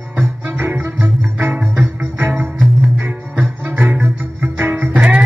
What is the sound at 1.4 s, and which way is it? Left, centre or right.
Music, right.